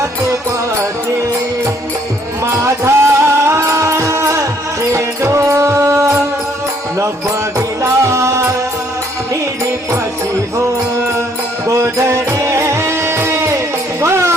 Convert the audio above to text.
ते पाशी माझा चेंडू लपविला निधीपाशी हो गोधडे.